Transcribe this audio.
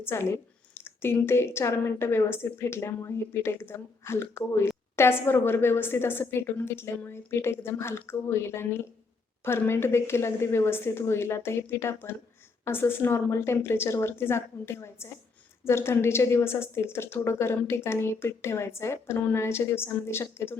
चालेल. 3 ते 4 मिनटं व्यवस्थित फेटल्यामुळे हे पीठ एकदम हलकं होईल. त्याचबरोबर व्यवस्थित असं फेटून घेतल्यामुळे पीठ एकदम हलकं होईल आणि फर्मेंट देखील अगदी व्यवस्थित होईल. आता हे पीठ आपण असंच नॉर्मल टेम्परेचरवरती झाकून ठेवायचं आहे. जर थंडीचे दिवस असतील तर थोडं गरम ठिकाणी हे पीठ ठेवायचं आहे, पण उन्हाळ्याच्या दिवसामध्ये शक्यतो.